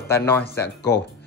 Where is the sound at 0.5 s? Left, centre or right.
Left.